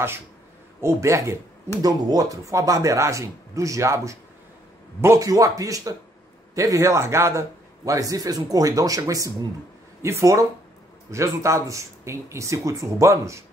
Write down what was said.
Acho, ou Berger, um deu no outro, foi uma barbeiragem dos diabos, bloqueou a pista, teve relargada, o Alesi fez um corridão, chegou em segundo. E foram os resultados em circuitos urbanos.